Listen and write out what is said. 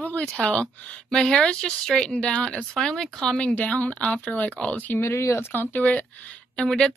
Probably tell. My hair is just straightened down. It's finally calming down after like all the humidity that's gone through it. And we did